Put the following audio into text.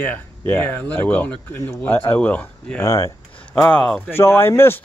Yeah, let it go in the woods. I will. Yeah. All right. Oh, so I missed.